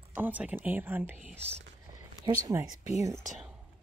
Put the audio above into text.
Oh, it's like an Avon piece. Here's a nice butte.